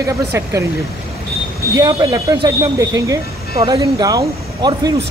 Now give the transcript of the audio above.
जगह पे सेट करेंगे। ये यहाँ पे left hand side में हम देखेंगे टोडाजन गांव और फिर।